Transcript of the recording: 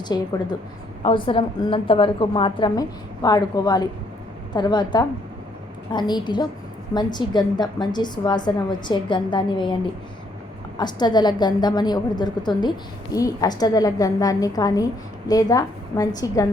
చేయకూడదు. అవసరం ఉన్నంత వరకు మాత్రమే వాడుకోవాలి. తర్వాత ఆ నీటిలో మంచి గంధం, మంచి సువాసన వచ్చే గంధాన్ని వేయండి. అష్టదళ గంధం అని ఒకటి దొరుకుతుంది. ఈ అష్టదళ గంధాన్ని కానీ లేదా మంచి గంధం.